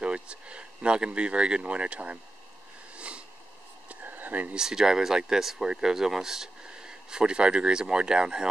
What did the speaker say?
So it's not going to be very good in wintertime. I mean, you see driveways like this where it goes almost 45 degrees or more downhill.